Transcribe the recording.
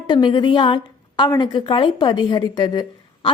மிகுதியால் அவனுக்கு களைப்பு அதிகரித்தது.